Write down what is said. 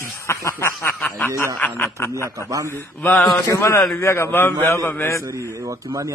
Yeye anatumia kabambe. Wakimani anatumia kabambe hapa, man. Sorry, Wakimani.